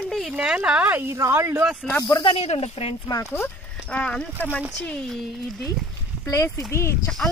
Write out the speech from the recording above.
ఈ నేల, ఈ రాళ్ళు అసలు బురద అనేది ఉండదు ఫ్రెండ్స్ మాకు. అంత మంచి ఇది ప్లేస్ ఇది చాలా.